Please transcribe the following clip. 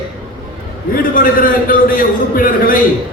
ஈடுபடுகிற எங்களுடைய உறுப்பினர்களை.